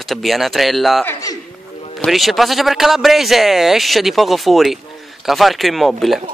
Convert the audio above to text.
Anatrella preferisce il passaggio per Calabrese, esce di poco fuori. Cafarchio immobile.